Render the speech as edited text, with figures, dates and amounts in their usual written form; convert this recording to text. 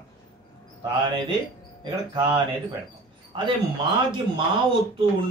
తా అనేది ఇక్కడ కా అనేది పెడతాం. అదే మాకి మా ఒత్తు.